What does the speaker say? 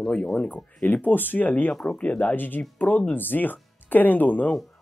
Iônico, ele possui ali a propriedade de produzir, querendo ou não,